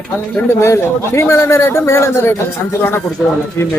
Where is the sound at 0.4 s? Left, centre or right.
Left.